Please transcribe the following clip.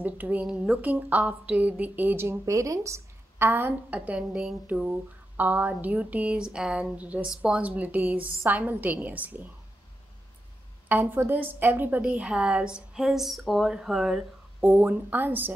Between looking after the aging parents and attending to our duties and responsibilities simultaneously? And for this, everybody has his or her own answer.